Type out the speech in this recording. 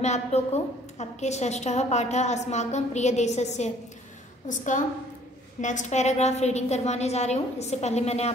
मैं आप लोगों को आपके षष्ठः पाठः अस्माकं प्रिय देशस्य उसका next paragraph reading करवाने जा रही हूँ। इससे पहले मैंने।